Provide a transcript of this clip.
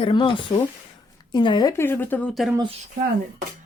Termosu i najlepiej, żeby to był termos szklany.